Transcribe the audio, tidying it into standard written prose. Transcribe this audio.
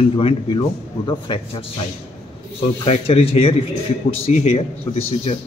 Joint below to the fracture site. So fracture is here, if you could see here, so this is a